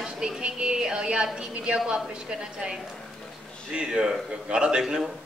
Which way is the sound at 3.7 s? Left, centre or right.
Centre.